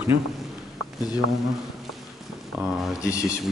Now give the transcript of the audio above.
Кухню сделано. Здесь есть.